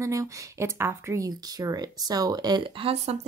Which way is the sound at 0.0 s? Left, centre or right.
Right.